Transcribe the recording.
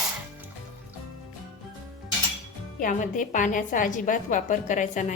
यामध्ये पाण्याचा अजिबात वापर करायचा नाही.